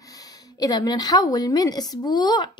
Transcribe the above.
إذا بدنا نحول من أسبوع.